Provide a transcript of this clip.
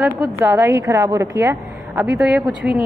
हालत कुछ ज़्यादा ही ख़राब हो रखी है। अभी तो ये कुछ भी नहीं।